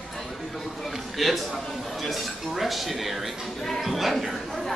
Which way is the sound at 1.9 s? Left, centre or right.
Centre.